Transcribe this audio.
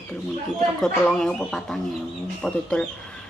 Dodol ngono iki rego 3000 apa 4000 apa dodol.